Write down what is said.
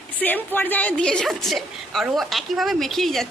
Same পর্যায়ে দিয়ে যাচ্ছে আর ও একইভাবে মেখেই যাচ্ছে।